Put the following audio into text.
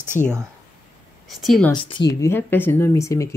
Steal. Steal on steal. You help person no mean say make you.